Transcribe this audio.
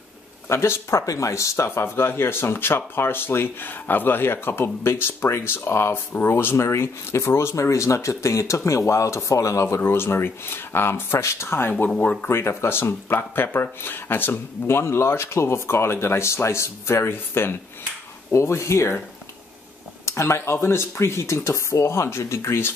I'm just prepping my stuff. I've got here some chopped parsley. I've got here a couple big sprigs of rosemary. If rosemary is not your thing, it took me a while to fall in love with rosemary. Fresh thyme would work great. I've got some black pepper and one large clove of garlic that I sliced very thin. Over here, and my oven is preheating to 400 degrees.